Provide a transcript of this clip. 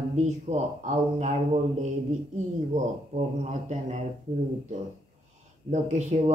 Maldijo a un árbol de higo por no tener frutos, lo que llevó